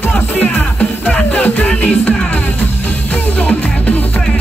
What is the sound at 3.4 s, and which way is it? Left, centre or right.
Music, left.